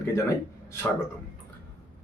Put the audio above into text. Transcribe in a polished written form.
জানাই স্বাগতম।